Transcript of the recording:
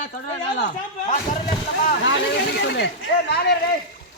தொடரலாம். ஆ, தொடரலாமா? நான் சொல்லு. ஏய், மேலே ஏறு, டேய்.